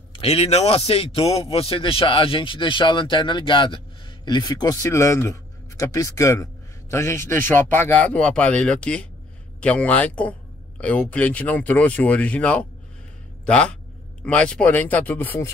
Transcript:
Ele não aceitou a gente deixar a lanterna ligada. Ele ficou oscilando, fica piscando. Então a gente deixou apagado o aparelho aqui, que é um Icon. O cliente não trouxe o original, tá? Mas porém tá tudo funcionando.